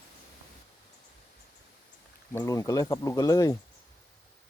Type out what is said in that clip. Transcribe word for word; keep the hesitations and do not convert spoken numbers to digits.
มาลุ้นกันเลยครับลุ้นกันเลย